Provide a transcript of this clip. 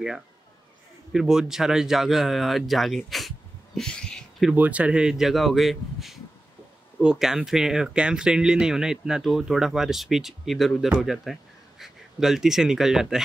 गया, फिर बहुत सारा जागे, फिर बहुत सारे जगह हो गए। वो कैम फ्रेंडली नहीं होना इतना, तो थोड़ा फार स्पीच इधर उधर हो जाता है, गलती से निकल जाता है।